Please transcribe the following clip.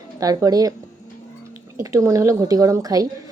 তারপরে একটু মনে হলো ঘটি গরম খাই।